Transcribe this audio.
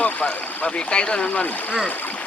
ปลาปีกไก่ตัวนั้นมัน เออ